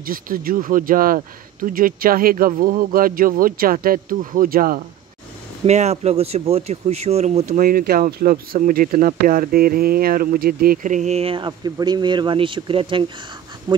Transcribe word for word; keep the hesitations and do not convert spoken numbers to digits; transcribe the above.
जुस्तजू हो जा। तू जो चाहेगा वो होगा, जो वो चाहता है तू हो जा। मैं आप लोगों से बहुत ही खुश हूँ और मुतमईन हूँ कि आप लोग सब मुझे इतना प्यार दे रहे हैं और मुझे देख रहे हैं। आपकी बड़ी मेहरबानी, शुक्रिया, thank.